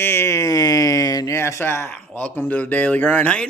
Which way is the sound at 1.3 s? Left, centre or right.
Left.